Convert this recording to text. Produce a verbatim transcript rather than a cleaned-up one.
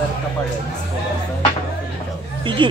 Atrapalhando. E de